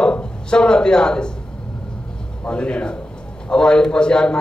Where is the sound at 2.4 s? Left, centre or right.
Left.